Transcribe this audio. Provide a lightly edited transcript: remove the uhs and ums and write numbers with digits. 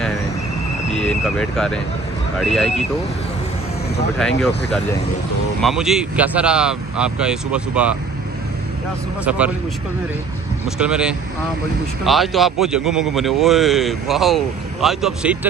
आए हैं, अभी इनका वेट कर रहे हैं, गाड़ी आएगी तो इनको बिठाएंगे और फिर घर जाएंगे। तो मामू जी कैसा रहा आपका ये सुबह सुबह सफ़र? बड़ी मुश्किल में रहे। मुश्किल में रहे? हाँ, बड़ी मुश्किल। आज तो आप बहुत जंगू मंगू बने। ओए वाह, आज तो आप सही।